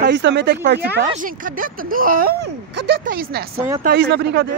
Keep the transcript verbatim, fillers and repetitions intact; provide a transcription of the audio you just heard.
Thaís também tem que participar? Viagem, cadê a Thaís? Não! Cadê a Thaís nessa? Põe a Thaís na brincadeira.